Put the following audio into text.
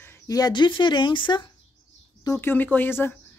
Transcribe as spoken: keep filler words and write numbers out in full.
E a diferença do que o micorriza.